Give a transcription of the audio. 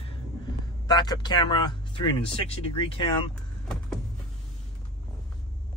Backup camera, 360-degree cam.